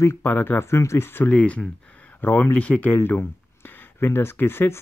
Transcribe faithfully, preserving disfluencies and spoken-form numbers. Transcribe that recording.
Paragraph fünf ist zu lesen: Räumliche Geltung. Wenn das Gesetz